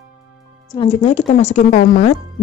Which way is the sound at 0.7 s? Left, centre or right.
Centre.